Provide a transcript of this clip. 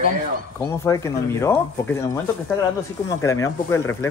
¿Cómo fue que nos miró? Porque en el momento que está grabando así como que la miró un poco del reflejo.